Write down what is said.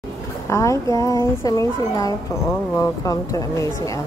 Hi guys, amazing life for all. Welcome to Amazing.